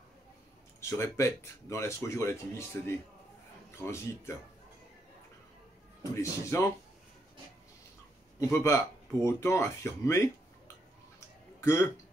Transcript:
se répètent dans l'astrologie relativiste des transits tous les 6 ans, on ne peut pas pour autant affirmer que